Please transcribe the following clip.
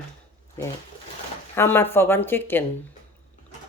เนี่ย How much for one chicken?